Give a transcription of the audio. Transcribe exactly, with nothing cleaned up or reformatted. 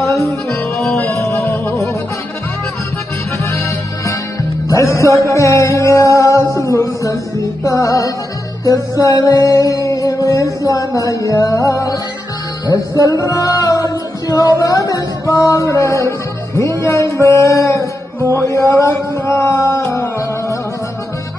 Ves aquellas lucecitas que se divisan allá, es el rancho de mis padres y ahí me voy a bajar.